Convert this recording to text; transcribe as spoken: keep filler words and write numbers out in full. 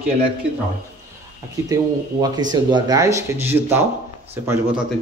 Aqui é elétrica e hidráulica. Aqui tem o, o aquecedor a gás, que é digital. Você pode botar a